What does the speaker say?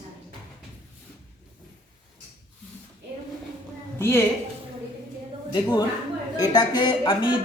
দিয়ে দেখুন এটাকে আমি।